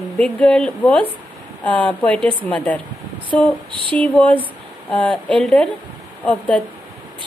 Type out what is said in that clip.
Big girl was poetess mother. So she was elder of the